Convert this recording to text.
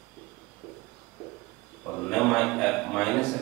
और न माइनस।